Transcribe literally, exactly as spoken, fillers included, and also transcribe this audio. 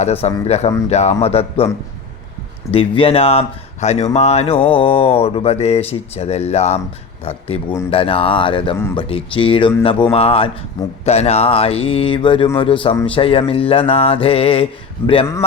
സംഗ്രഹം രാമതത്വം ദിവ്യനാം ഹനുമാനോടുപദേശിച്ചതെല്ലാം ഭക്തി പൂണ്ടനാരദം പഠിച്ചിടുന്ന പുമാൻ മുക്തനായി വരുമൊരു സംശയമില്ല നാഥേ. ബ്രഹ്മ.